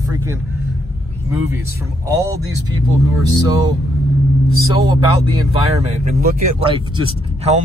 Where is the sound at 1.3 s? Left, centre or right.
Centre.